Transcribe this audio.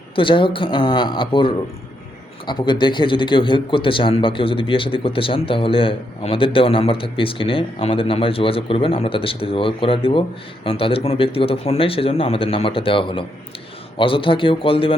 তো যাই হোক, আপুকে দেখে যদি কেউ হেল্প করতে চান বা কেউ যদি বিয়ে শাদী করতে চান, তাহলে আমাদের দেওয়া নাম্বার থাকবে স্ক্রিনে, আমাদের নাম্বারে যোগাযোগ করবেন, আমরা তাদের সাথে যোগাযোগ করার দিব। কারণ তাদের কোনো ব্যক্তিগত ফোন নেই, সেজন্য আমাদের নাম্বারটা দেওয়া হলো। অযথা কেউ কল দিবেন।